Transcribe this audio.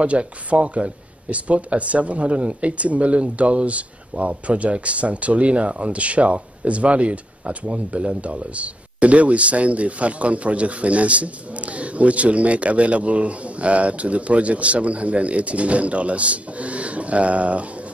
Project Falcon is put at $780 million, while Project Santolina on the Shell is valued at $1 billion. Today we signed the Falcon project financing, which will make available to the project $780 million.